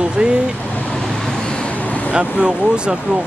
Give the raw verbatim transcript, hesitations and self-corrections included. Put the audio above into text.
Doré, un peu rose, un peu.